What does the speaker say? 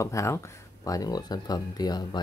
Tháng. Và những bộ sản phẩm thì và.